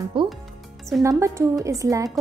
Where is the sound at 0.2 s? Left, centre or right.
Centre.